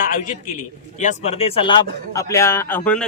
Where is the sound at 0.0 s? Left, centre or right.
Left.